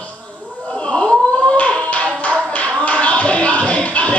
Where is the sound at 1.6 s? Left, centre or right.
Left.